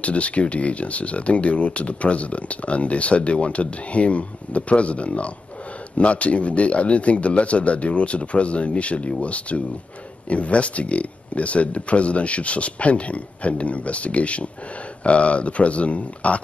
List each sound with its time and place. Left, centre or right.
0.0 s speech: left